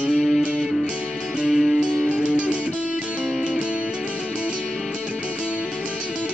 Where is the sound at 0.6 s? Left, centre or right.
Centre.